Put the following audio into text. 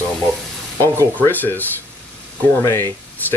Some of Uncle Chris's gourmet steak.